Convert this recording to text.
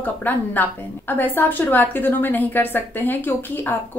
कपड़ा ना पहने। अब ऐसा आप शुरुआत के दिनों में नहीं कर सकते हैं क्योंकि आपको